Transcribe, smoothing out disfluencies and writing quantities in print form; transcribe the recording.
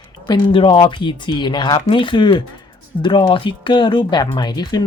เป็น Draw PG นะครับ นี่คือ Draw Trigger รูปแบบใหม่ที่ขึ้น